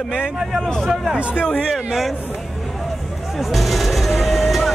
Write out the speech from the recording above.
Man. He's still here, man.